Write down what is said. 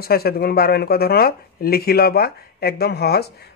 6 6 দুগুণ 12, এনেকুৱা ধৰণৰ লিখি ল'বা, একদম সহজ।